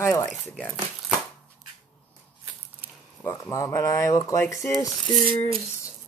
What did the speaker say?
Highlights again. Look, Mom and I look like sisters.